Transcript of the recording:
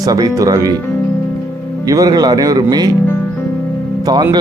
சபை துறவி. இவர்கள் அனைவருமே தாங்கள்